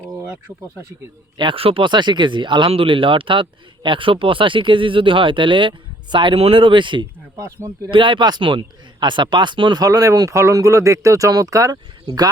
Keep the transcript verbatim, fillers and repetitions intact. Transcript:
ও একশো পঁচাশি কেজি। একশো পঁচাশি কেজি, আলহামদুলিল্লাহ। অর্থাৎ একশো পঁচাশি কেজি যদি হয় তাহলে চার মনেরও বেশি। হ্যাঁ, পাঁচ মন। প্রায় পাঁচ মন। আচ্ছা, পাঁচ মন ফলন এবং ফলনগুলো দেখতেও চমৎকার।